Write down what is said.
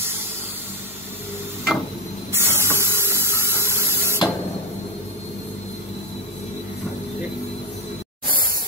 (no speech)